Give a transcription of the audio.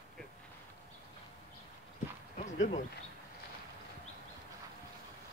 That was a good one.